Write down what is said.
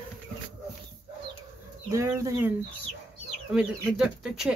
They're the hens. I mean, they're chicks.